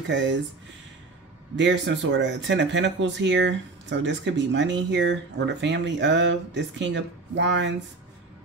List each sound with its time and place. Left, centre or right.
0.1 s speech: right
1.6 s speech: right